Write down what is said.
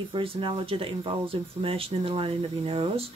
Fever is an allergy that involves inflammation in the lining of your nose.